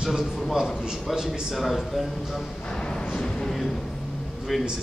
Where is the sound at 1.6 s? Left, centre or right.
Centre.